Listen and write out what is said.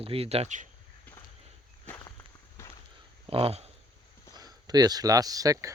Widać. O, tu jest lasek.